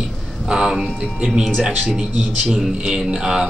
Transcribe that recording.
It means actually the I Ching in